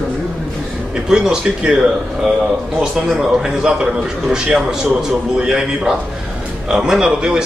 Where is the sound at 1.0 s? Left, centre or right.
Centre.